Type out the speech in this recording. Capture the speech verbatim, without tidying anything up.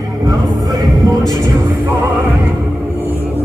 Nothing much to find.